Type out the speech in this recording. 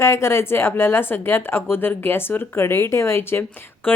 काय करायचं आहे आपल्याला, सगळ्यात अगोदर गॅसवर कढई ठेवायची.